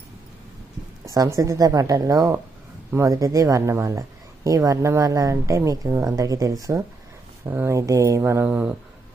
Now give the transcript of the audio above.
సంసిద్ధత పాఠాల్లో మొదటిది వర్ణమాల. ఈ వర్ణమాల అంటే మీకు అందరికీ తెలుసు. ఇది మనం